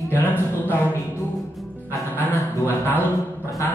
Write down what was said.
Dalam satu tahun itu, katakanlah 2 tahun pertama.